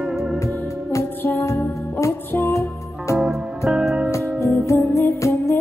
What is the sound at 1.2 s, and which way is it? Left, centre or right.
Music, left.